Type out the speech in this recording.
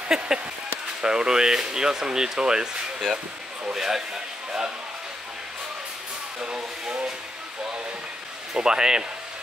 So what do we, you got some new toys? Yep. 48 match card. Got all the floor, flywheel. All by hand.